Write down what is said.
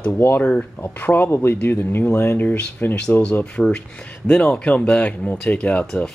The water, I'll probably do the Newlanders, finish those up first. Then I'll come back and we'll take out